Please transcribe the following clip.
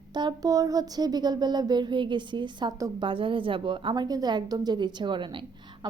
তারপর হচ্ছে বিকালবেলা বের হয়ে গেছি, ছাতক বাজারে যাব। আমার কিন্তু একদম যেতে ইচ্ছা করে নাই।